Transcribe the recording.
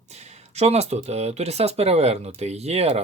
Що у нас тут? Турісас перевернутий, Єра.